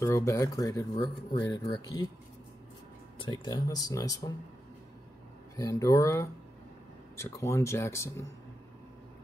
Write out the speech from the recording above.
Throwback rated rookie. Take that. That's a nice one. Pandora, Jha'Quan Jackson.